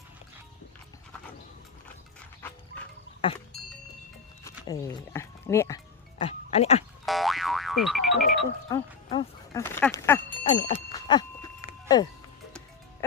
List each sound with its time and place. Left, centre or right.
3.2 s music: centre
4.4 s speech: centre
7.0 s boing: centre
8.7 s a sound: centre